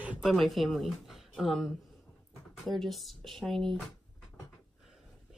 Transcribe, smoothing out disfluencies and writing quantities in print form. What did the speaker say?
By my family. They're just shiny.